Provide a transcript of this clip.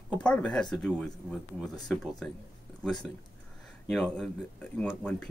Well, part of it has to do with a simple thing, listening. You know, when